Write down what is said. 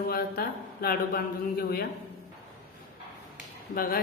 आता लाडू बांधून घेऊया. बघा.